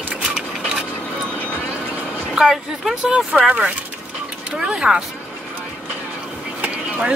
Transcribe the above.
Guys, he's been single forever. He really has. Why